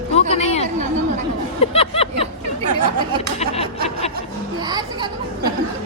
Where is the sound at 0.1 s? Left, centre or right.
Centre.